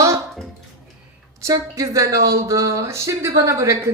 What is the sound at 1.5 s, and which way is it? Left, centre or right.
Speech, right.